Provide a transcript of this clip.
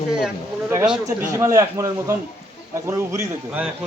দেখা যাচ্ছে ডিসিমালে এক মনের মতন, এক মনের উপরেই যেতে।